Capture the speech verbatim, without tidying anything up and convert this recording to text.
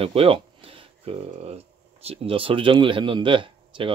했고요. 그 이제 서류 정리를 했는데 제가.